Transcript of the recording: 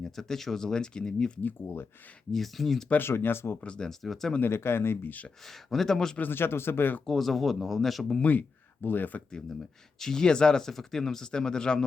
Це те, чого Зеленський не вмів ніколи, ні з першого дня свого президентства. І оце мене лякає найбільше. Вони там можуть призначати у себе кого завгодно. Головне, щоб ми були ефективними. Чи є зараз ефективним система державного